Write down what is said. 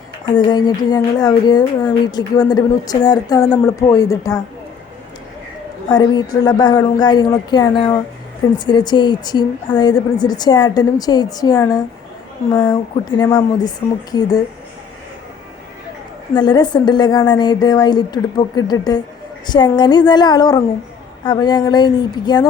അത് കഴിഞ്ഞിട്ട് ഞങ്ങൾ അവർ വീട്ടിലേക്ക് വന്നിട്ട് പിന്നെ ഉച്ച നേരത്താണ് നമ്മൾ പോയത് കേട്ടോ. അവരെ വീട്ടിലുള്ള ബഹളവും കാര്യങ്ങളൊക്കെയാണ്. പ്രിൻസിയുടെ ചേച്ചിയും, അതായത് പ്രിൻസിയുടെ ചേട്ടനും ചേച്ചിയുമാണ് കുട്ടീനെ മാമോദിസ മുക്കിയത്. നല്ല രസമുണ്ടല്ലേ കാണാനായിട്ട്, വയലറ്റ് ഉടുപ്പൊക്കെ ഇട്ടിട്ട്. പക്ഷെ അങ്ങനെ ഇരുന്നാലും ആൾ ഉറങ്ങും. അപ്പോൾ ഞങ്ങൾ എണീപ്പിക്കാൻ.